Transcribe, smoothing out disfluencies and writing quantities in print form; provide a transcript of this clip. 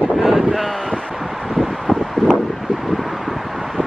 Ребята.